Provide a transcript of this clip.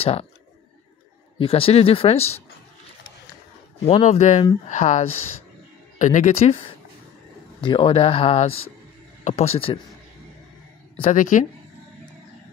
You can see the difference. One of them has a negative, the other has a positive. Is that taken?